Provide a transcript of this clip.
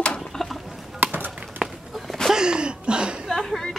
That hurt.